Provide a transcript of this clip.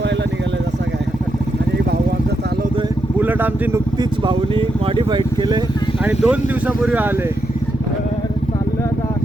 व्हायला निघाले जसा काय. आणि भाऊ आमचा चालवतोय बुलेट. आमची नुकतीच भाऊनी मॉडिफाईड केले आणि 2 दिवसापूर्वी आले. तर चाललं आता.